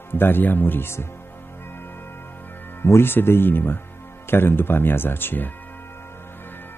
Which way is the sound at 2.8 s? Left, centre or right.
Left.